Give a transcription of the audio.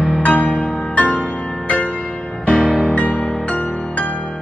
(no speech)